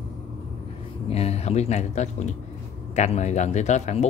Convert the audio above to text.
Không biết nay tới Tết còn canh mà gần tới Tết khoảng 4.